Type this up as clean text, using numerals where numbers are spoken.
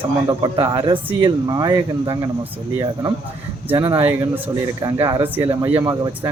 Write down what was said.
சம்மந்தப்பட்ட அரசியல் நாயகன் தாங்க நம்ம சொல்லியாகணும். ஜனநாயகன் சொல்லியிருக்காங்க. அரசியலை மையமாக வச்சு.